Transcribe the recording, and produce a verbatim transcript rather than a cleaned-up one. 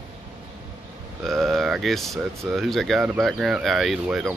Uh, I guess that's, uh, who's that guy in the background? Uh, either way, it don't